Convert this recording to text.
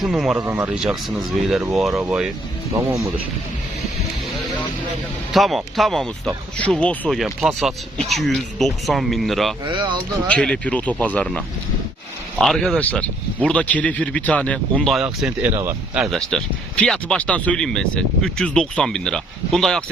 Şu numaradan arayacaksınız beyler bu arabayı. Tamam mıdır? Tamam ustam. Şu Volkswagen Passat 290 bin lira. Bu Kelepir Otopazarına. Arkadaşlar, burada kelepir bir tane Hyundai Accent Era var. Arkadaşlar, fiyatı baştan söyleyeyim ben size. 390 bin lira. Hyundai Accent.